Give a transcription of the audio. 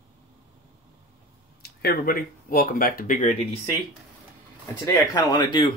Hey everybody, welcome back to Big Red EDC. And today I kind of want to do